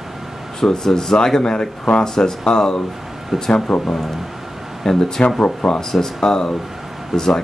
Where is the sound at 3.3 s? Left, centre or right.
Centre.